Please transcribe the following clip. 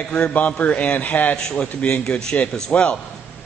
Rear bumper and hatch look to be in good shape as well.